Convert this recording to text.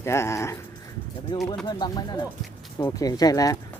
จ้า เดี๋ยวไปดูเพื่อนๆบังไหมนั่นน่ะ โอเค ใช่แล้ว